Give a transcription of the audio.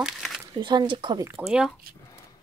유산지컵 있고요.